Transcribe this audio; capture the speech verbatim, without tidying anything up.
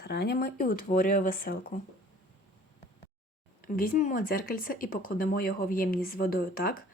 Гранями і утворює веселку. Візьмемо дзеркальце і покладемо його в ємність з водою так,